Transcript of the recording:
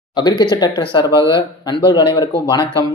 Agriculture tractor சார்பாக நண்பர்கள் அனைவருக்கும் வணக்கம்.